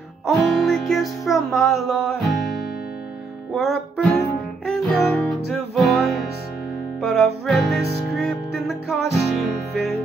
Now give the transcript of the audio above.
Only gifts from my Lord were a birth and a divorce. But I've read this script and the costume fits.